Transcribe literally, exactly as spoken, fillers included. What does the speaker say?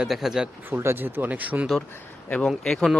দেখা যাক, ফুলটা যেহেতু অনেক সুন্দর এবং এখনো।